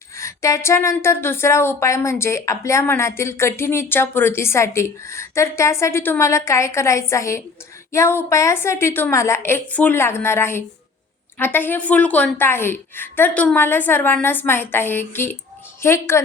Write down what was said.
त्याच्यानंतर दुसरा उपाय म्हणजे आपल्या मनातील कठीण इच्छा पूर्तीसाठी. तर त्यासाठी तुम्हाला काय करायचं आहे, या उपायासाठी तुम्हाला एक फूल लागणार आहे. आता हे फूल कोणतं आहे तर तुम्हाला सर्वांनाच माहीत आहे की हे.